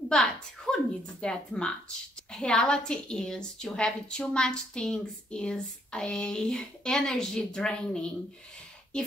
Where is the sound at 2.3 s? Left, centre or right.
Centre.